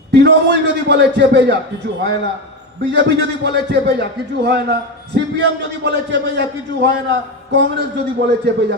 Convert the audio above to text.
তৃণমূল যদি বলে চেপে যা, কিছু হয় না। বিজেপি যদি বলে চেপে যা, কিছু হয় না। সিপিএম যদি বলে চেপে যা, কিছু হয় না। কংগ্রেস যদি বলে চেপে যা।